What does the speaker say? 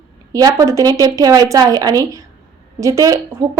या पद्धतीने टेप ठेवायचा आहे आणि जिथे हुक.